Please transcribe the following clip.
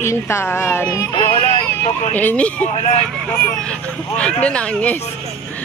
Intan. Ini dia nangis.